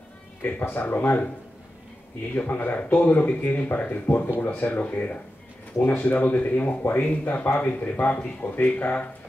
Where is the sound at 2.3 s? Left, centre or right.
Left.